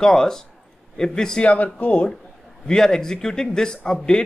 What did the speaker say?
Because if we see our code, we are executing this update